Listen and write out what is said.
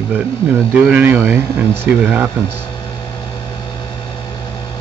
But I'm going to do it anyway and see what happens.